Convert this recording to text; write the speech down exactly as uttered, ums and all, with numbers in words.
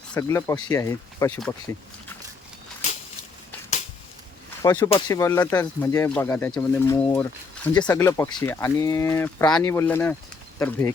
सगळं पक्षी आहेत, पशुपक्षी. पशुपक्षी बोललं तर म्हणजे बघा, त्याच्यामध्ये मोर, म्हणजे सगळं पक्षी. आणि प्राणी बोललं ना तर भे.